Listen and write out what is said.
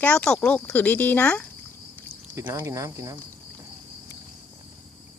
แก้วตกลูกถือดีๆนะ กินน้ำกินน้ำกินน้ำ